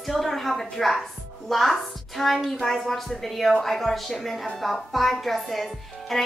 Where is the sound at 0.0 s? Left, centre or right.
Centre.